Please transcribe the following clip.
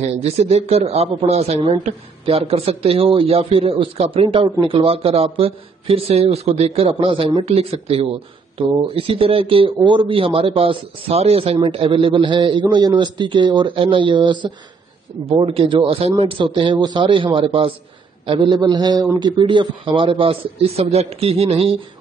हैं, जिसे देखकर आप अपना असाइनमेंट तैयार कर सकते हो या फिर उसका प्रिंट आउट निकलवा कर आप फिर से उसको देखकर अपना असाइनमेंट लिख सकते हो। तो इसी तरह के और भी हमारे पास सारे असाइनमेंट अवेलेबल हैं। इग्नू यूनिवर्सिटी के और NIOS board के जो असाइनमेंट्स होते हैं वो सारे हमारे पास अवेलेबल हैं। उनकी PDF हमारे पास इस सब्जेक्ट की ही नहीं।